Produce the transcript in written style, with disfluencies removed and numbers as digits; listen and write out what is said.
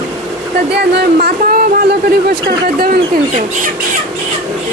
তা দেন, ওই মাথাও ভালো করে পরিষ্কার করে দেবেন কিন্তু।